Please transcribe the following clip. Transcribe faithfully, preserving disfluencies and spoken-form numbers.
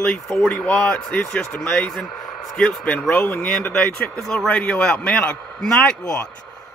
forty watts. It's just amazing. Skip's been rolling in today. Check this little radio out, man. A night watch.